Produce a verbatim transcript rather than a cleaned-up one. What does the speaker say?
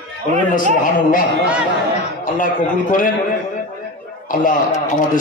বলবেন না সুবহানাল্লাহ। আল্লাহ কবুল করেন, আল্লাহ আমাদের।